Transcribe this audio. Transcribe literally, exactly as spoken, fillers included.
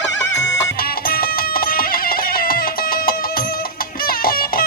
(no speech)